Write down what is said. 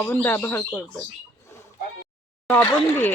লবণ ব্যবহার করবেন। লবণ দিয়ে।